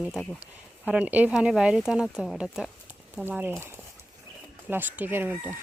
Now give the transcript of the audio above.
থাকবো, কারণ এই পানি বাইরে তো না, তো এটা তো তোমার প্লাস্টিকের মধ্যে।